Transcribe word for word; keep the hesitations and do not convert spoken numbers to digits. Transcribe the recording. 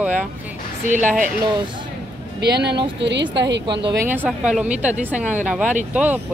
¿Verdad? Sí, la, los, vienen los turistas y cuando ven esas palomitas dicen a grabar y todo, pues.